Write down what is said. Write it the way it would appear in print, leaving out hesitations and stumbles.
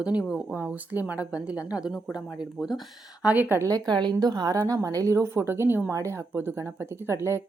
ನೀವು ಉಸ್ಲಿ ಮಾಡೋಕ್ಕೆ ಬಂದಿಲ್ಲ ಅಂದರೆ ಅದನ್ನು ಕೂಡ ಮಾಡಿಡ್ಬೋದು. ಹಾಗೆ ಕಡಲೆಕಾಳಿಂದು ಹಾರನ ಮನೇಲಿರೋ ಫೋಟೋಗೆ ನೀವು ಮಾಡಿ ಹಾಕ್ಬೋದು ಗಣಪತಿಗೆ. ಕಡಲೆ.